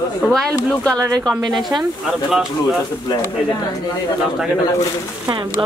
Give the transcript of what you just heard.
Royal blue কালারের combination. হ্যাঁ।